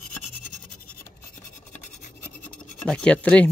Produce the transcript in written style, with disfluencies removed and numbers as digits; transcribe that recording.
Daqui a 3